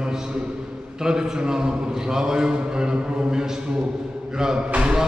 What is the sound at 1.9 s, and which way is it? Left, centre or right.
A man's voice, centre.